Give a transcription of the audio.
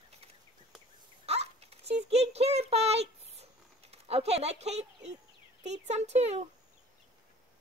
Ah, she's getting carrot bites. Okay, let Kate feed some too.